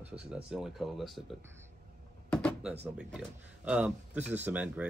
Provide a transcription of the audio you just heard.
So see, that's the only color listed, but that's no big deal. This is a cement gray.